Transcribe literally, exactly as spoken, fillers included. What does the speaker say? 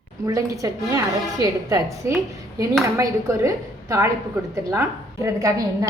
முள்ளங்கி சட்னியை அரைச்சி எடுத்தாச்சு. இனி நம்ம இதுக்கு ஒரு தாளிப்பு கொடுத்துடலாம். இதுக்காக என்ன?